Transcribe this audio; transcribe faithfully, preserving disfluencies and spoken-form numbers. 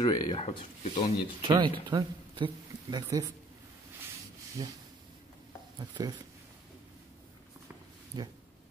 Three, you have to, you don't need to change. Try it, try it. Take like this. Yeah. Like this. Yeah.